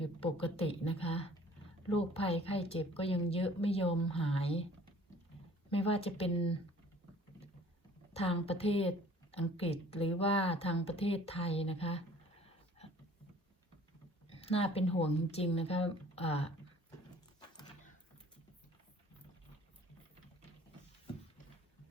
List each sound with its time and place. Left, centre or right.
0.0 s a woman's voice: centre
5.7 s a woman's voice: centre
8.1 s a woman's voice: centre
14.3 s a woman's voice: centre